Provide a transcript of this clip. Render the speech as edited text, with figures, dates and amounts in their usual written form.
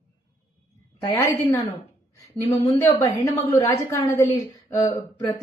ತಯಾರಿದ್ದೀನಿ ನಾನು. ನಿಮ್ಮ ಮುಂದೆ ಒಬ್ಬ ಹೆಣ್ಣುಮಗಳು ರಾಜಕಾರಣದಲ್ಲಿ.